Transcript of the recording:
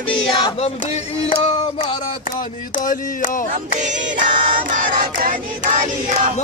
نمضي إلى معركة نضالية. نمضي إلى معركة نضالية.